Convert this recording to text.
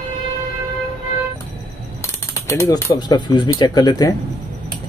चलिए दोस्तों, अब इसका फ्यूज़ भी चेक कर लेते हैं।